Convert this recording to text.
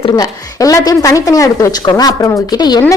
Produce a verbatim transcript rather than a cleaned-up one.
எடுத்துருங்க. எல்லாத்தையும் தனித்தனியாக எடுத்து வச்சுக்கோங்க. அப்புறம் உங்ககிட்ட என்ன